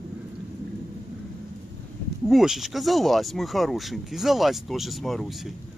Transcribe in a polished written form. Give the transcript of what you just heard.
Гошечка, залазь, мой хорошенький, залазь тоже с Марусей.